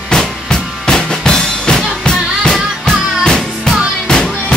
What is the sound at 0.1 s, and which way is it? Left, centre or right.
Drum, centre.